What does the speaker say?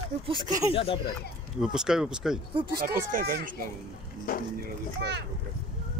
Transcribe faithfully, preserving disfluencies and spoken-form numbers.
Выпускай. Нельзя, да, брать? Выпускай, выпускай. Выпускай. Отпускай, конечно, он не, не разрешает его брать.